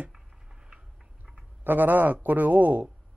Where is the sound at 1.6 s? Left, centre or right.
Right.